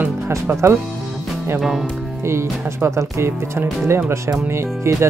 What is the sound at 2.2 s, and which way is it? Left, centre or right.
Speech, right.